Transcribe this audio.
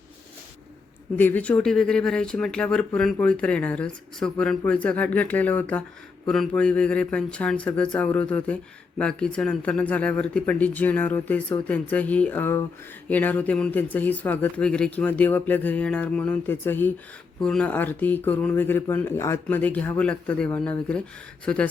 देवीची ओटी वगैरे भरायची म्हटल्यावर पुरणपोळी तर येणारच. सो पुरणपोळीचा घाट घातलेला होता. पुरणपोळी वगैरे पण छान सगळंच आवरत होते. बाकीचं नंतर झाल्यावरती पंडितजी येणार होते. सो त्यांचंही येणार होते म्हणून त्यांचंही स्वागत वगैरे किंवा देव आपल्या घरी येणार म्हणून त्याचंही पूर्ण आरती करून वगैरे पण आतमध्ये घ्यावं लागतं देवांना वगैरे. सो त्या.